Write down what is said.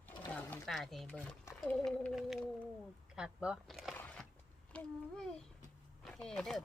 พี่น้อง มีป้าสิให้เบิ่ง โอ้ คักบ่ โอ้ย เท่เด้อ